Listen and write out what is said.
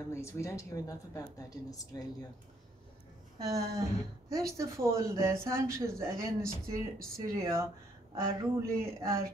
Families. We don't hear enough about that in Australia. First of all, the sanctions against Syria are really